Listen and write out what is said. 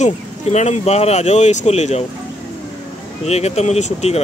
कि मैडम बाहर आ जाओ, इसको ले जाओ। ये कहता मुझे छुट्टी करा।